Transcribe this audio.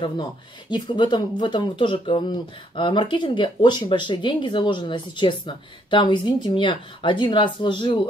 равно. И в этом тоже маркетинге очень большие деньги заложены, если честно. Там, извините меня, один раз вложил.